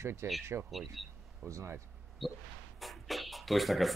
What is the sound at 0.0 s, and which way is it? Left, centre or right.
Speech, right.